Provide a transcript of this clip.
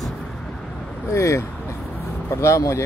Sí, acordamos.